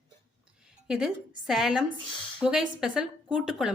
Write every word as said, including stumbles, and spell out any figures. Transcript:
இது சேலம் குகை ஸ்பெஷல் கூட்டுக்குழம்பு.